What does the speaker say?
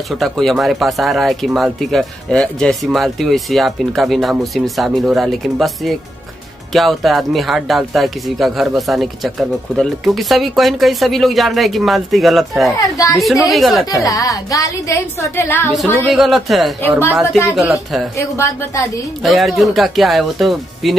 छोटा कोई हमारे पास आ रहा है कि मालती का जैसी मालती वैसी आप, इनका भी नाम उसी में शामिल हो रहा है। लेकिन बस ये क्या होता है, आदमी हाथ डालता है किसी का घर बसाने के चक्कर में खुद, क्योंकि सभी कहीं न कहीं सभी लोग जान रहे हैं कि मालती गलत है, विष्णु भी गलत है, गाली दे सटेला, विष्णु भी गलत है और मालती भी गलत है। एगो बात बता दी, अर्जुन का क्या है, वो तो पीने।